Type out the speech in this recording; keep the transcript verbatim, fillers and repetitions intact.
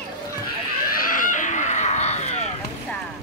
Eh, dah usah.